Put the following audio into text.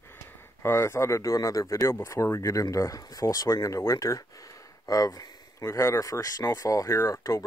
I thought I'd do another video before we get into full swing into winter. We've had our first snowfall here, October.